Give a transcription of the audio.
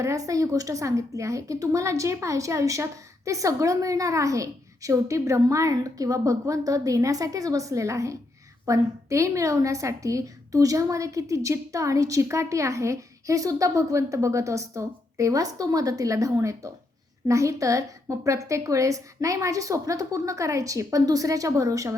बऱ्याचदा ही गोष्ट सांगितली आहे की तुम्हाला जे पाहिजे आयुष्यात ते सगळं मिळणार आहे. शेवटी ब्रह्मांड किंवा भगवंत देण्यासाठीच बसलेला आहे, पण ते मिळवण्यासाठी तुझ्यामध्ये किती जिद्द आणि चिकाटी आहे हे सुद्धा भगवंत बघत असतो, तेव्हाच तो मदतीला धावून येतो. नाहीतर मग प्रत्येक वेळेस नाही माझी स्वप्न तर पूर्ण करायची पण दुसऱ्याच्या भरोशावर.